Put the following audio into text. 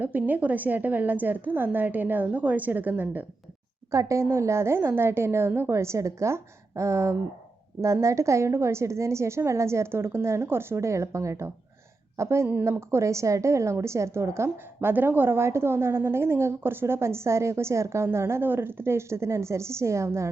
പിന്നെ കുറേശ്ശെയായിട്ട് വെള്ളം ചേർത്ത് നന്നായിട്ട് തന്നെ അതൊന്ന് കുഴച്ചെടുക്കുന്നുണ്ട്. കട്ടയൊന്നും ഇല്ലാതെ നന്നായിട്ട് തന്നെ അതൊന്ന് കുഴച്ചെടുക്കുക. നന്നായിട്ട് കൈ കൊണ്ട് കുഴച്ചെടുത്തതിന് ശേഷം വെള്ളം ചേർത്ത് കൊടുക്കുന്നതാണ് കുറച്ചുകൂടെ എളുപ്പം കേട്ടോ. അപ്പോൾ നമുക്ക് കുറേശ്ശെയായിട്ട് വെള്ളം കൂടി ചേർത്ത് കൊടുക്കാം. മധുരം കുറവായിട്ട് തോന്നുകയാണെന്നുണ്ടെങ്കിൽ നിങ്ങൾക്ക് കുറച്ചുകൂടെ പഞ്ചസാരയൊക്കെ ചേർക്കാവുന്നതാണ്. അത് ഓരോരുത്തരുടെ ഇഷ്ടത്തിനനുസരിച്ച് ചെയ്യാവുന്നതാണ്.